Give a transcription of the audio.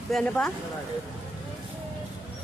Ano pa?